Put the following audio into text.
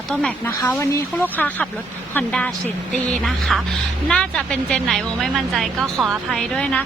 อโตแม็กนะคะ วันนี้คุณลูกค้าขับรถ Honda City นะคะ น่าจะเป็น gen ไหนโมไม่มั่นใจก็ขออภัยด้วยนะ